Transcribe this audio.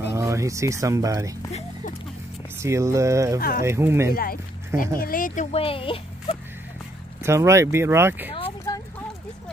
Oh, he sees somebody. He see a human. Like, let me lead the way. Turn right, Beat Rock. No, we're going home this way.